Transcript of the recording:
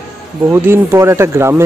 বহুদিন পর একটা গ্রামে।